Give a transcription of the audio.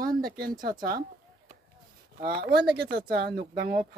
Uandaken chacha, uandake chacha nokdango.